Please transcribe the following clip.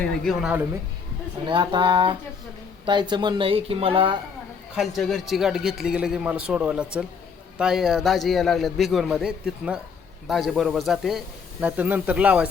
घेऊन आलो मी. आणि आता ताईचं म्हणणं आहे की मला खालच्या घरची गाठ घेतली गेलं की मला सोडवायला चल. ताई दाजी यायला लागल्यात भिगवणमध्ये, तिथनं दाजे बरोबर जाते, नाहीतर नंतर लावायचं.